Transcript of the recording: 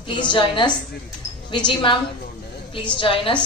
Please join us. Viji ma'am, please join us.